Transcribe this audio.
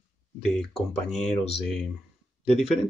De compañeros, de diferentes.